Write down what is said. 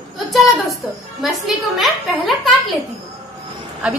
तो चलो दोस्तों, मछली को मैं पहले काट लेती हूँ। अभी।